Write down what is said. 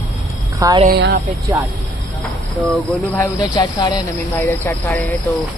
खा रहे हैं यहाँ पे चाट। तो गोलू भाई उधर चाट खा रहे हैं, नवीन भाई इधर चाट खा रहे हैं। तो।